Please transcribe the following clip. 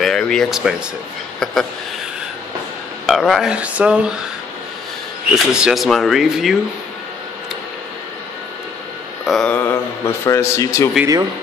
Very expensive. Alright, so this is just my review. My first YouTube video.